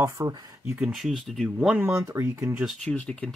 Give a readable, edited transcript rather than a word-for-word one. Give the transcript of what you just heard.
Offer. You can choose to do 1 month, or you can just choose to continue.